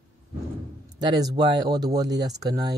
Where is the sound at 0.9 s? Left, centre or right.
Centre.